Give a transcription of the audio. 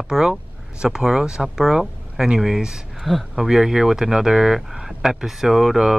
Sapporo, Sapporo, Sapporo. Anyways, we are here with another episode of.